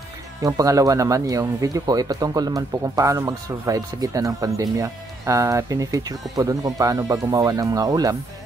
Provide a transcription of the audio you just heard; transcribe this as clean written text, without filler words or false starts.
Yung pangalawa naman, yung video ko ay patungkol naman po kung paano mag-survive sa gitna ng pandemya. Pinifeature ko po doon kung paano ba gumawa ng mga ulam.